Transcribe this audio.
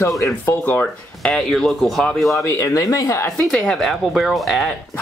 And Folk Art at your local Hobby Lobby, and they may have, I think they have Apple Barrel at